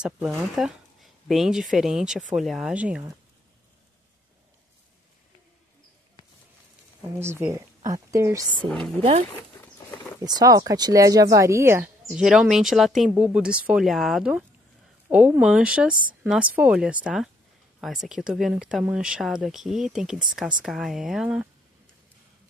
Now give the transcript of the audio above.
Essa planta, bem diferente a folhagem, ó. Vamos ver a terceira. Pessoal, Cattleya de avaria, geralmente ela tem bulbo desfolhado ou manchas nas folhas, tá? Ó, essa aqui eu tô vendo que tá manchado aqui, tem que descascar ela.